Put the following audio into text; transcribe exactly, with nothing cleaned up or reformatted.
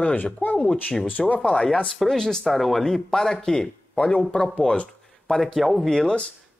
Franja. Qual é o motivo? O Senhor vai falar, e as franjas estarão ali para quê? Olha o propósito. Para que ao vê-las